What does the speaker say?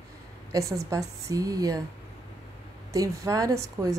Essas bacias. Tem várias coisas.